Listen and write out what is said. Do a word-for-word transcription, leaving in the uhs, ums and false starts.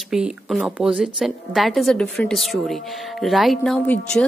Be on opposites, and that is a different story. Right now we just